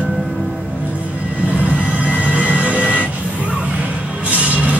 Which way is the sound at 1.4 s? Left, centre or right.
Right.